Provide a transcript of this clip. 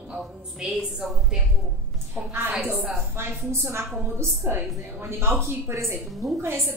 Alguns meses, algum tempo? Como que faz essa... Então vai funcionar como o dos cães, né? Um animal que, por exemplo, nunca recebeu